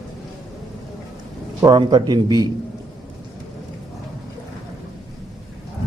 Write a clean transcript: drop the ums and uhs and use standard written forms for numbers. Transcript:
Form 13B.